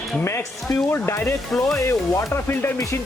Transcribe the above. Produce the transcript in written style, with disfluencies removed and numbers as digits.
Max pure direct flow এই water filter machine.